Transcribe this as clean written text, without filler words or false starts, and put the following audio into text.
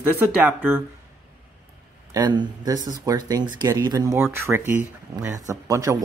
This adapter, and this is where things get even more tricky. It's a bunch of